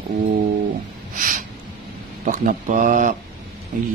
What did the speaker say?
Oh. Pak na pak.